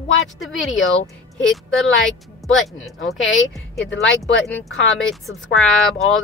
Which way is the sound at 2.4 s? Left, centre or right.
Centre.